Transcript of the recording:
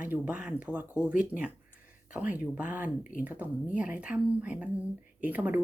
อยู่บ้านเพราะว่าโควิดเนี่ย เขาให้อยู่บ้านเองก็ต้องมีอะไรทำให้มันเองก็มาดู